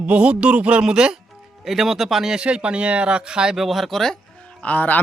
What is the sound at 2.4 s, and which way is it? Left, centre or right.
Speech, right.